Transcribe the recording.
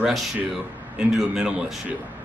Dress shoe into a minimalist shoe.